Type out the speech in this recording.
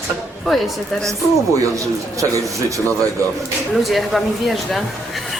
Boję się teraz. Spróbuj czegoś w życiu nowego. Ludzie, chyba mi wjeżdża.